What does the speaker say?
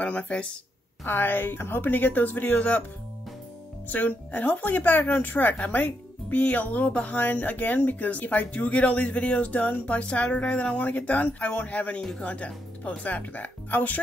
On my face. I am hoping to get those videos up soon and hopefully get back on track. I might be a little behind again because if I do get all these videos done by Saturday that I want to get done, I won't have any new content to post after that. I will show